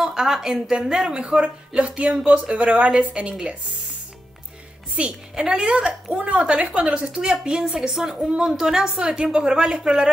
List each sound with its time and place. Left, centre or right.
0.0 s a woman's voice: centre
4.9 s a woman's voice: right
5.9 s a woman's voice: right